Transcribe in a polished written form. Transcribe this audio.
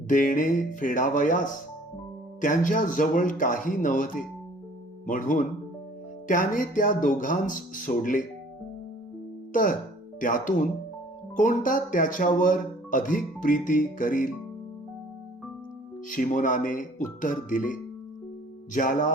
देणे फेडावयास त्यांच्या जवळ काही नव्हते, म्हणून त्याने त्या दोघांस सोडले. तर त्यातून कोणता त्याच्यावर अधिक प्रीती करील? शिमोनाने उत्तर दिले, ज्याला.